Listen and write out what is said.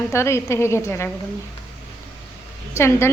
नंतर इथे हे घेतलेलं आहे बघा मी चंदन.